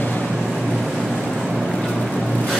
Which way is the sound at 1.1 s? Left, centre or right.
Centre.